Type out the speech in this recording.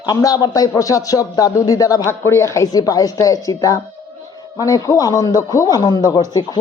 আমরা আবার তাই প্রসাদ সব দাদু দিদারা ভাগ করিয়া খাইছি, পায়েস টায়েস চিতা, মানে খুব আনন্দ, খুব আনন্দ করছি।